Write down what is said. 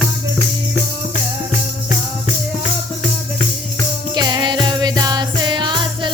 लग जीवो, कह रविदास आस लग जीवो। कह रविदास आस।